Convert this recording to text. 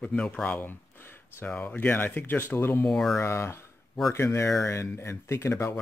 with no problem. So again, I think just a little more work in there and thinking about what